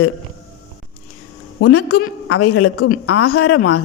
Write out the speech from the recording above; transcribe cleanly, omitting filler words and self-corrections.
உனக்கும் அவைகளுக்கும் ஆகாரமாக.